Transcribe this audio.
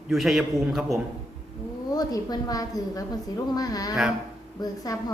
อยู่ชัยภูมิครับผม โอ้ ที่เพิ่นว่าถืกแล้วเพิ่นสิลงมาหา ครับ เบิกทรัพย์